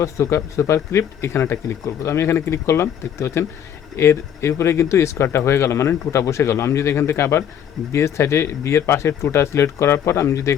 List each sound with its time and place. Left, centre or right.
0.0 s speech: left